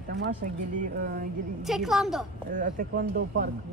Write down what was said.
Тамаша Тэквондо. Тэквондо парк.